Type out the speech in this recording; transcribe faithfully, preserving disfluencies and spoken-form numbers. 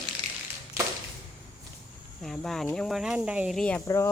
หน้าบ้านยังบ่ทันได้เรียบร้